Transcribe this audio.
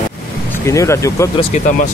Segini udah cukup, terus kita masuk.